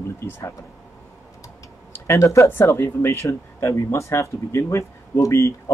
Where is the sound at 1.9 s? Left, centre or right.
Left.